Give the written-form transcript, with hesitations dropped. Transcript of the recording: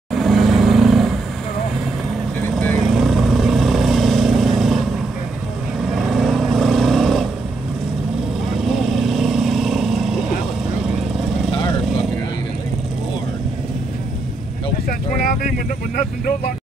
Anything? That looks real good. Tire fucking leaning hard. That's that twin I-beam with nothing don't lock.